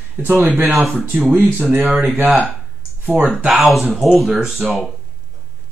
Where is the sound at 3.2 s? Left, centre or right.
Right.